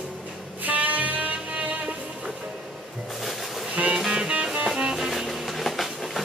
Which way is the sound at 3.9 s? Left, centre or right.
Centre.